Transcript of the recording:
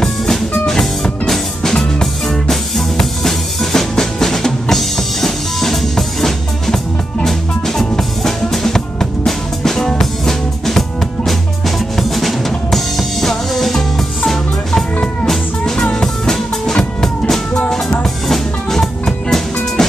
Finally, somewhere in the sea where I can be.